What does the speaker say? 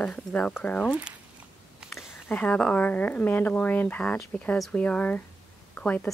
Velcro. I have our Mandalorian patch because we are quite the